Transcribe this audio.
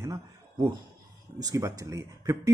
है ना, वो उसकी बात चल रही है। 50।